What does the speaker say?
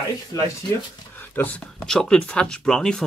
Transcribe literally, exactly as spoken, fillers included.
Vielleicht hier das Chocolate Fudge Brownie von